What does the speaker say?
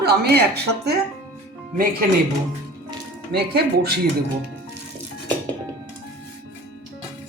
আমি একসাথে মেখে নেব, মেখে বসিয়ে দেব।